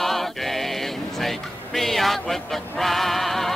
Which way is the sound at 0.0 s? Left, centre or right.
Centre.